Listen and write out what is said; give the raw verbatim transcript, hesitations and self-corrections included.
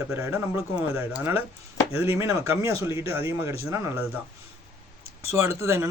பேர் ஆகிடும், நம்மளுக்கும் இதாகிடும். அதனால் எதுலேயுமே நம்ம கம்மியாக சொல்லிக்கிட்டு அதிகமாக கிடச்சதுன்னா நல்லது தான். ஸோ அடுத்தது என்னென்னா.